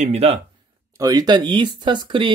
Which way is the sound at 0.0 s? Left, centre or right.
Right.